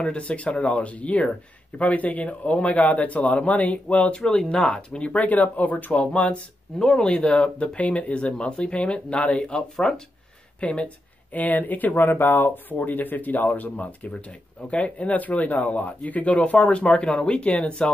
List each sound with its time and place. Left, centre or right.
0.0 s speech: left
4.3 s speech: centre
4.9 s speech: left
5.2 s speech: left
5.9 s speech: left
10.6 s speech: left
11.3 s speech: left
12.6 s speech: left